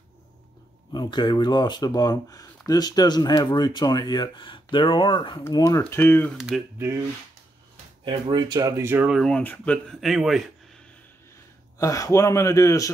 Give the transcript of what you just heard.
Okay, we lost the bottom. This doesn't have roots on it yet. There are one or two that do have roots out of these earlier ones. But anyway, what I'm going to do is